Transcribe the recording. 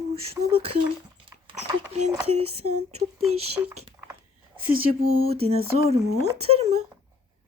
Şuna bakın. Çok enteresan, çok değişik. Sizce bu dinozor mu, tır mı?